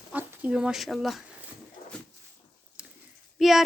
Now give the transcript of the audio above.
At gibi maşallah. Bir.